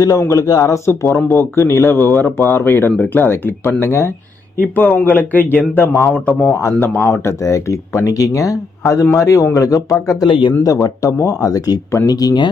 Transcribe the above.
இதில் உங்களுக்கு அரசு புறம்போக்கு நில விவர பார்வையிடம் இருக்குல்ல, அதை கிளிக் பண்ணுங்க. இப்போ உங்களுக்கு எந்த மாவட்டமோ அந்த மாவட்டத்தை கிளிக் பண்ணிக்கிங்க. அது மாதிரி உங்களுக்கு பக்கத்தில் எந்த வட்டமோ அதை கிளிக் பண்ணிக்கிங்க.